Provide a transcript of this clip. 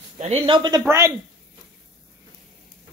I didn't open the bread!